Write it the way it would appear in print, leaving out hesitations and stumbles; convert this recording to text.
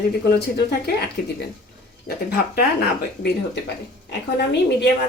যদি কোনো ছিদ্র থাকে আটকে দিবেন, যাতে ভাপটা না বের হতে পারে। এখন আমি মিডিয়াম।